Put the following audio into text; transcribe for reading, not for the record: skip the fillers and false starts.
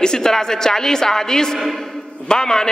इसी तरह से 40 अहादीस बा माने।